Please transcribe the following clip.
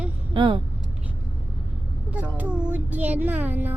ആ.